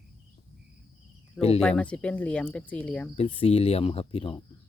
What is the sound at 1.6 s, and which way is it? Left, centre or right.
Speech, centre.